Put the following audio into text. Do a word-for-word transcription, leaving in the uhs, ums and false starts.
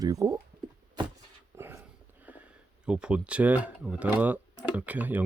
그리고 요 본체 여기다가 이렇게.